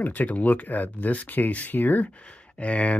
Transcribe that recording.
We're going to take a look at this case here, and